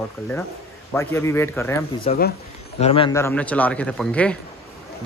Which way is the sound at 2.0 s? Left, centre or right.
Left.